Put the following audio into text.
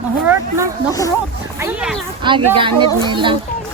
Mahurot na. Nahurot. Ah, gigamit nila.